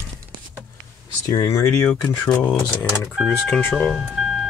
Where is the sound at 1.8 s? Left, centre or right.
Centre.